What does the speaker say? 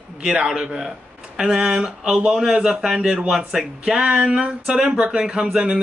Get out of it. And then Alona is offended once again. So then Brooklyn comes in and